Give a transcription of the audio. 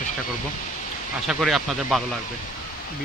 চেষ্টা করব। আশা করি আপনাদের ভালো লাগবে।